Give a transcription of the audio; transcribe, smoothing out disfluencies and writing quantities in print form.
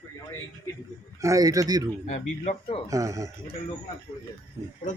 হ্যাঁ, এইটা দিয়ে ঢুকবো। হ্যাঁ, বি ব্লক তো। হ্যাঁ হ্যাঁ। ওটা লোকনাথ পড়ে যাবে।